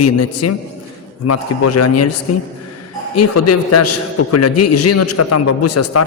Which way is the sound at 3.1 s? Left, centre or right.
Left.